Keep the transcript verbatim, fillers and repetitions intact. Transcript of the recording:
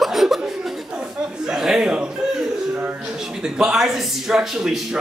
Damn. Should be the But ours is structurally strong.